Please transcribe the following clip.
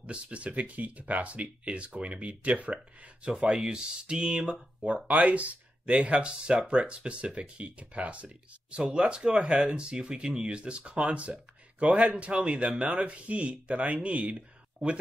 The specific heat capacity is going to be different. So if I use steam or ice, they have separate specific heat capacities. So let's go ahead and see if we can use this concept. Go ahead and tell me the amount of heat that I need with